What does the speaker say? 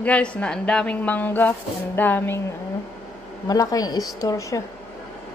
Guys, na ang daming mangga, ang daming ano, malaking store siya.